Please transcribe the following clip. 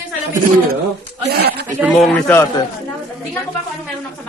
Ich bin morgen nicht da. Tingnan ko pa kung ano meron ako sa.